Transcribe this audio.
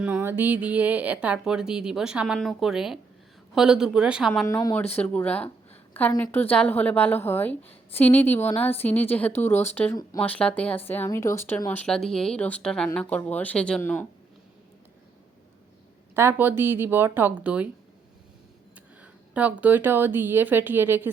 দিয়ে দিয়ে তারপর দিয়ে দিব সামান্য করে হলুদের গুঁড়া, সামান্য মরিচের গুঁড়া, কারণ একটু জাল হলে ভালো হয়। চিনি দিব না, চিনি যেহেতু রোস্টের মশলাতে আছে, আমি রোস্টের মশলা দিয়েই রোস্টটা রান্না করব সেজন্য। তারপর দিয়ে দিব টক দই। টক দইটাও দিয়ে ফেটিয়ে রেখে।